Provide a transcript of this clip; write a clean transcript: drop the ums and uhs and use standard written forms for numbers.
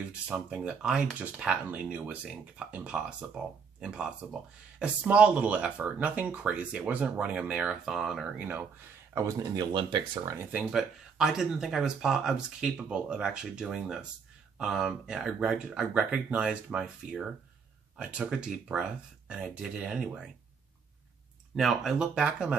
Something that I just patently knew was impossible. Impossible. A small little effort, nothing crazy. I wasn't running a marathon or, you know, I wasn't in the Olympics or anything, but I didn't think I was capable of actually doing this. And I recognized my fear. I took a deep breath and I did it anyway. Now, I look back on my